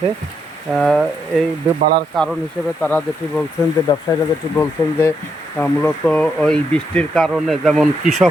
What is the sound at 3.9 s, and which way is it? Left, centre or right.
Speech, centre.